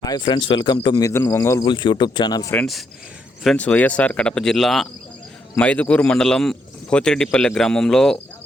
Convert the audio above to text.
Hi friends, welcome to Mithun Ongole bulls YouTube channel. Friends, YSR Kadapa జిల్లా మైదుకూరు మండలం పోతిరెడ్డిపల్లె గ్రామంలో.